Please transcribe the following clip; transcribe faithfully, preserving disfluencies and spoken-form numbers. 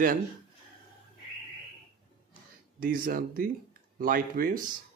Then these are the light waves.